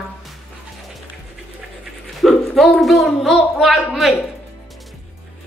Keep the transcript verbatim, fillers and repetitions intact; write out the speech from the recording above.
No, do not like me.